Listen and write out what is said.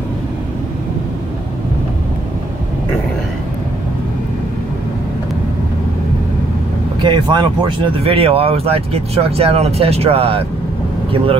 Okay, final portion of the video. I always like to get the trucks out on a test drive. Give them a little